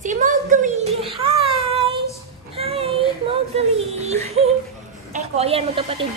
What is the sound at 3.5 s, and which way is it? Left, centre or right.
Speech, right.